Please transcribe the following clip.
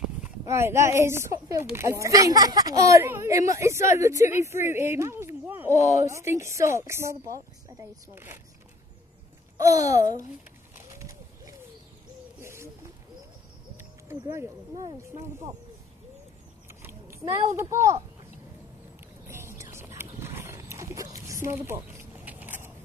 Right, that is. I think. Oh, it's either Tutti Frutti or Stinky Socks. Smell the box. I dare you to smell the box. Oh. Oh, do I get one? No, smell the box. Smell the box. He doesn't have a brain. Smell the box.